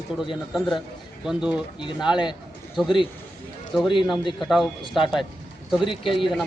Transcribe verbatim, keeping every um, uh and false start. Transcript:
ಕೊಡೋದು ಏನಂತಂದ್ರೆ, ಒಂದು ಈಗ ನಾಳೆ ತೊಗರಿ ತೊಗರಿ ನಮ್ದು ಕಟಾವು ಸ್ಟಾರ್ಟ್ ಆಯ್ತು. ತೊಗರಿಗೆ ಈಗ ನಮ್ಮ.